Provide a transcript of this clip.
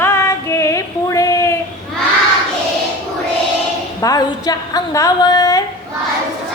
मागे पुढे, बाळूच्या अंगावर.